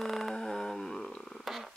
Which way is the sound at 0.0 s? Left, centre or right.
Centre.